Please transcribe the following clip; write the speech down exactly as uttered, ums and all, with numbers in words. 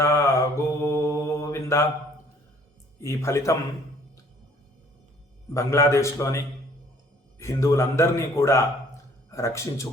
గోవింద. ఈ ఫలితం బంగ్లాదేశ్లోని హిందువులందరినీ కూడా రక్షించు.